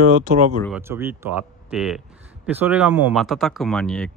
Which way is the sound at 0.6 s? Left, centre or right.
Centre.